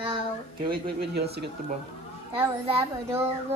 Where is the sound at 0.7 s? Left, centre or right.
Right.